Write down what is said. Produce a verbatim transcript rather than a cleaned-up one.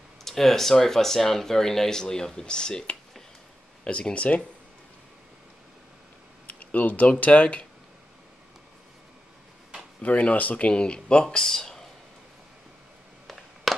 Yeah, sorry if I sound very nasally, I've been sick. As you can see, little dog tag. Very nice looking box.